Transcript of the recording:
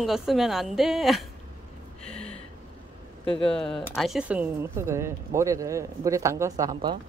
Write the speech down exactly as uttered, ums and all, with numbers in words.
거 쓰면 안 돼. 그거 안 씻은 흙을, 모래를 물에 담가서 한번.